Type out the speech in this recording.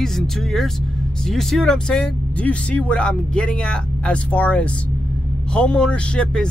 In 2 years? So you see what I'm saying? Do you see what I'm getting at as far as homeownership is?